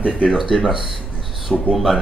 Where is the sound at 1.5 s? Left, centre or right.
Centre.